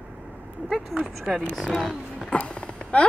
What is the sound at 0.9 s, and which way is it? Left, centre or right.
Speech, centre.